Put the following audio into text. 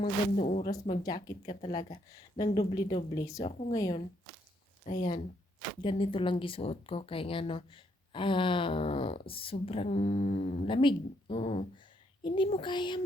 Mga ganitong oras, mag-jacket ka talaga ng doble-doble. So ako ngayon, ayan, ganito lang gisuot ko kay ano, sobrang lamig. Oo. Hindi mo kaya.